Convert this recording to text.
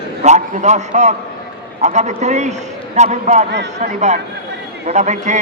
প্রাণপ্রিয় দর্শক, আগামী 30 নভেম্বর শনিবার টুর্নামেন্টে।